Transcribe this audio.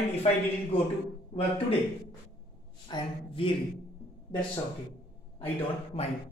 If I didn't go to work today. I am weary. That's okay. I don't mind.